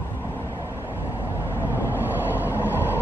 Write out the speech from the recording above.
(no speech)